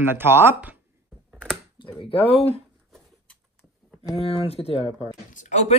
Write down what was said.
The top. There we go. And let's get the other part. It's open.